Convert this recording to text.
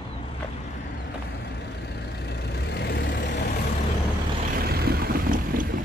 (no speech)